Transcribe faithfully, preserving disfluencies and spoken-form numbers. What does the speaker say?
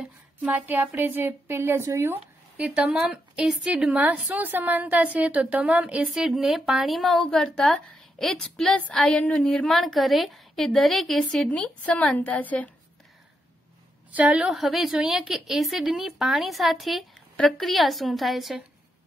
માટે આપણે જે પહેલા જોયું કે તમામ એસિડમાં શું સમાનતા છે, તો તમામ એસિડને પાણીમાં ઓગાળતા એચ પ્લસ આયનનું નિર્માણ કરે એ દરેક એસિડની સમાનતા છે. ચાલો હવે જોઈએ કે એસિડની પાણી સાથે પ્રક્રિયા શું થાય છે.